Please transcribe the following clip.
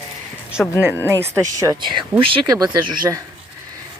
Щоб не істощати кущики, бо це ж вже.